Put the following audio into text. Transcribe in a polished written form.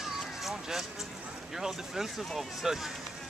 What's going, Jasper? You're all defensive all of a sudden.